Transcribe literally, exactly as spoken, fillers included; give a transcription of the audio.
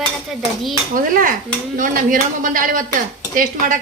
ದದಿ. ಹೌದಿಲ್ಲ? ನೋಡ್, ನಮ್ಮ ಹೀರೋಮ್ಮ ಬಂದಾಳ ಇವತ್ತು ಟೇಸ್ಟ್ ಮಾಡಕ್.